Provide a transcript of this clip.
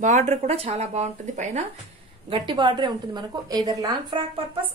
Border కూడా చాలా బాగుంటుంది. పైన గట్టి బార్డరే ఉంటుంది మనకు. Either long frock purpose.